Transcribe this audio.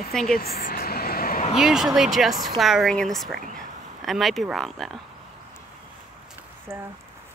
I think it's usually just flowering in the spring. I might be wrong though. So.